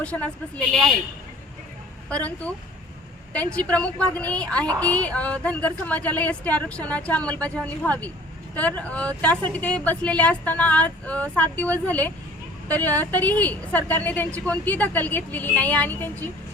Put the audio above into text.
उपोषणास बसलेले आहेत. परंतु त्यांची प्रमुख मागणी आहे की धनगर समाजाला ST आरक्षणाची अंमलबजावणी व्हावी. तर त्यासाठी ते बसलेले असताना आज 7 दिवस झाले, तरीही सरकारने त्यांची कोणतीही दखल घेतलेली नाही आणि त्यांची